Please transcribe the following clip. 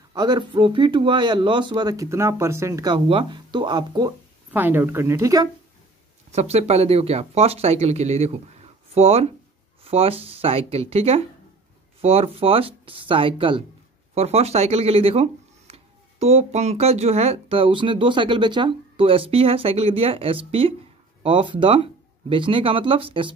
अगर प्रॉफिट हुआ या लॉस हुआ तो कितना परसेंट का हुआ, तो आपको फाइंड आउट करना है, ठीक है। सबसे पहले देखो क्या, फर्स्ट साइकिल के लिए देखो, for first cycle, ठीक है, for first cycle के लिए देखो तो पंकज जो है तो उसने दो साइकिल बेचा, तो एसपी है साइकिल दिया, SP of the बेचने का मतलब।